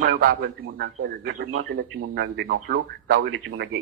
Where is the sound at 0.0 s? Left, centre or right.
Right.